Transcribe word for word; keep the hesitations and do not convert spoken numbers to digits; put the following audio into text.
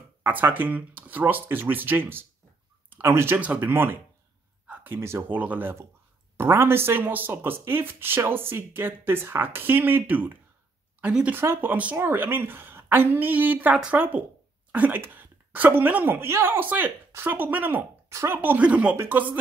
Attacking thrust is Reece James. And Reece James has been money. Hakimi is a whole other level. Bram is saying what's up, because if Chelsea get this Hakimi dude, I need the treble. I'm sorry. I mean, I need that treble. I like treble minimum. Yeah, I'll say it. Treble minimum. Treble minimum, because